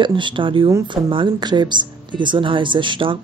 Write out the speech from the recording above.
Stadium von Magenkrebs die Gesundheit sehr stark.